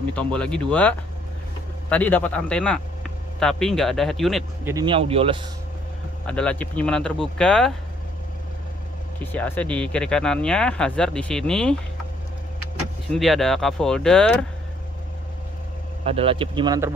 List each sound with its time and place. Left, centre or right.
0.1 s speech: centre
4.7 s speech: centre
6.2 s speech: centre
9.2 s speech: centre
13.1 s speech: centre
16.0 s speech: centre